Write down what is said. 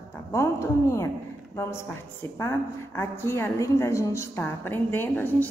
Tá bom, turminha? Vamos participar? Aqui, além da gente estar aprendendo, a gente